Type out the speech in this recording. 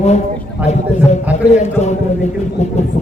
आदित्य ठाकरे यांच्या वतीने देखील खूप खूप.